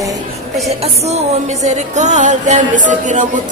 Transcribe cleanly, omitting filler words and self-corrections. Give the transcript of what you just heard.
Pois a sua misericórdia me seguirão por.